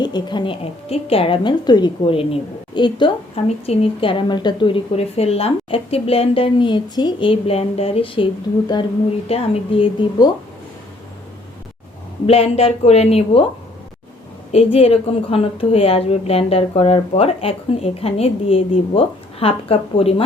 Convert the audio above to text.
এখানে একটি ক্যারামেল তৈরি করে নেব। এই তো আমি চিনির ক্যারামেলটা তৈরি করে ফেললাম। একটি ব্লেন্ডার নিয়েছি, এই ব্লেন্ডারে সেই দুধ আর মুড়িটা আমি দিয়ে দিব, ব্লেন্ডার করে নিব। এই যে এরকম ঘনত্ব হয়ে আসবে ব্লেন্ডার করার পর। এখন এখানে দিয়ে দিব হাফ কাপ পরিমাণ।